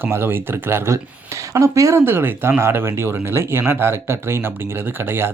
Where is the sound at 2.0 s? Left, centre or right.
Right.